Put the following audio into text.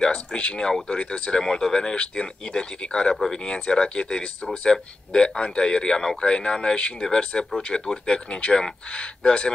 De a sprijini autoritățile moldovenești în identificarea provenienței rachetei distruse de antiaeriana ucraineană și în diverse proceduri tehnice. De asemenea,